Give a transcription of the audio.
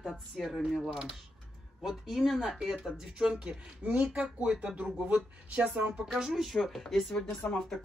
Этот серый меланж. Вот именно этот, девчонки, не какой-то другой. Вот сейчас я вам покажу еще. Я сегодня сама в таком.